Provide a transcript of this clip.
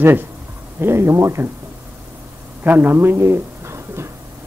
అదే ఎమోషన్. తను నమ్మింది.